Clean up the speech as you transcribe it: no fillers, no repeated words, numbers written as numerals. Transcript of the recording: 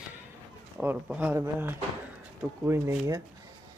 और बाहर में तो कोई नहीं है।